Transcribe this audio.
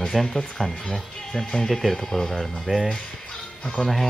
前突感ですね。前方に出てるところがあるので、この辺。